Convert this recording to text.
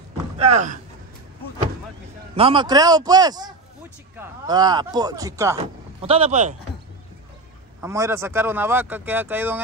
Ah. Nada más creado, pues. Ah, chica. Montate, pues. Vamos a ir a sacar una vaca que ha caído en